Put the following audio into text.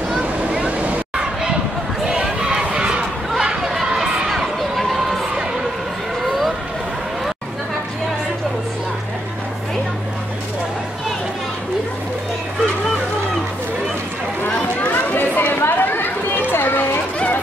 We zijn warm gekleed, hè, wij.